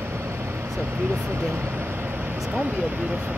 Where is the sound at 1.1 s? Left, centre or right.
Right.